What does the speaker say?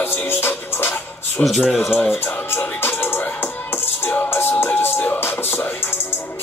This dread is hard. Still isolated, still out of sight.